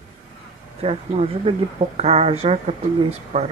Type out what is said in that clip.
Тях може да ги покажа, като ги изпържа.